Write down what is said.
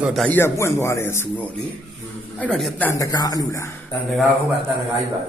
တော့ဒါကြီးကပွင့်သွားတယ်ဆိုတော့လေအဲ့တော့ဒီတန်တကားအဲ့လိုလား တန်တကားဟုတ်ပါတန်တကားကြီးပါ။